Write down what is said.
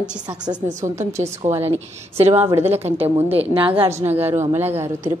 మంచి సక్సెస్ ని సొంతం చేసుకోవాలని సినిమా విడుదల కంటే ముందే నాగార్జున గారు, అమల గారు తిరుపతి.